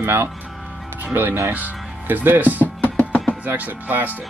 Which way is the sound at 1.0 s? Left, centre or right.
Right.